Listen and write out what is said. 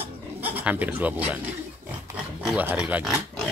Hampir 2 bulan. 2 hari lagi.